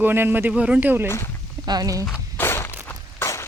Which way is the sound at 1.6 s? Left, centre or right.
Right.